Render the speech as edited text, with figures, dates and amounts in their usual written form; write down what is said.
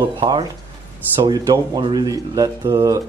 Apart, so you don't want to really let the